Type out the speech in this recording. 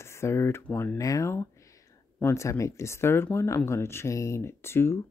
The third one now. Once I make this third one, I'm going to chain 2.